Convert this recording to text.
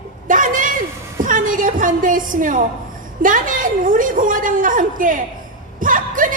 나는 탄핵에 반대했으며 나는 우리 공화당과 함께 박근혜.